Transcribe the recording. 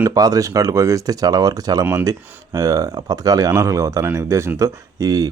పాత రేషన్ కార్డులు ఉపయోగిస్తే చాలా వరకు చాలామంది పథకాలకు అనర్హులు అవుతారనే ఉద్దేశంతో ఈ.